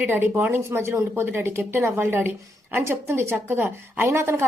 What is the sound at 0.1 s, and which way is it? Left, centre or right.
A woman's voice, right.